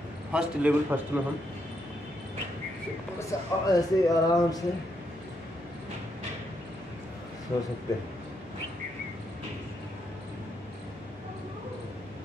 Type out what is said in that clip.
First level first में हम ऐसे आराम से सो सकते हैं।